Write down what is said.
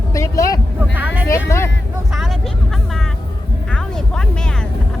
ติดเลย ลูกสาวเลย เสร็จเลย ลูกสาวเลยพิมพ์คำมาเอานี่พรแม่